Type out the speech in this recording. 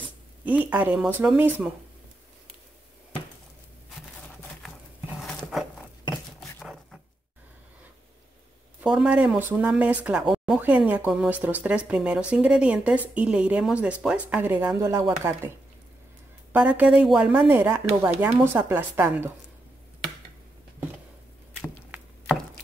Y haremos lo mismo. Formaremos una mezcla homogénea con nuestros tres primeros ingredientes y le iremos después agregando el aguacate, para que de igual manera lo vayamos aplastando.